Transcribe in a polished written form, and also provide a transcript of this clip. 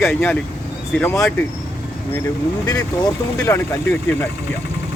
കഴിഞ്ഞാൽ സ്ഥിരമായിട്ട് മുണ്ടിൽ തോർത്തുമുണ്ടിലാണ് കല്ല് കെട്ടി അങ്ങ് അടിക്കുക.